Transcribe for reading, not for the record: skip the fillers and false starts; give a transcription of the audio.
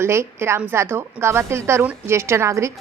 कोल्हे, राम जाधव, गावातील तरुण, ज्येष्ठ नागरिक.